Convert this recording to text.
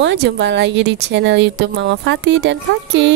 Jumpa lagi di channel YouTube Mama Fatih dan Faqih.